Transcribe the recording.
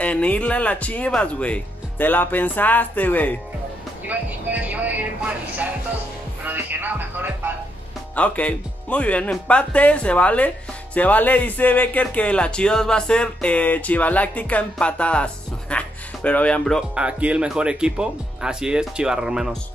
En irle a las Chivas, güey. Te la pensaste, güey. Iba a ir por el Santos, pero dije, no, mejor empate. Ok, muy bien, empate, se vale. Se vale, dice Becker que la Chivas va a ser Chivaláctica empatadas. Pero vean, bro, aquí el mejor equipo. Así es, Chivas, hermanos.